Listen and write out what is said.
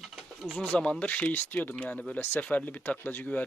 Uzun zamandır şey istiyordum yani, böyle seferli bir taklacı güvercin.